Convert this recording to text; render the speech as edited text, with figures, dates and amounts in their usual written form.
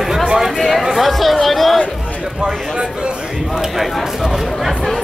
Russell, right here.